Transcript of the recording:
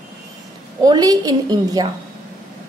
Only in India.